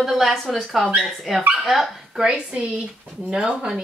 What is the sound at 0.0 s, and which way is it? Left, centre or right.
Speech, centre.